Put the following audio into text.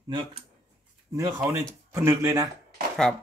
เนื้อเขาในผนึกเลยนะ ครับ